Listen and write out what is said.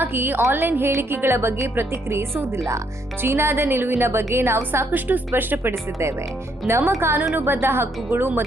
Online ಹೇಳಿಕೆಗಳ ಬಗ್ಗೆ ಪ್ರತಿಕ್ರಿಯಿಸುವುದಿಲ್ಲ. ಚೀನಾದ ನಿಲುವಿನ ಬಗ್ಗೆ ನಾವು ಸಾಕಷ್ಟು ಸ್ಪಷ್ಟಪಡಿಸಿದ್ದೇವೆ. ನಮ್ಮ ಕಾನೂನುಬದ್ಧ ಹಕ್ಕುಗಳು.